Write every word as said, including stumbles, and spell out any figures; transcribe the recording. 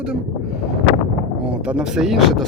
От, а на все інше.